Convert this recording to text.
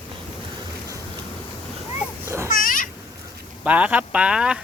ป๋าครับป๋า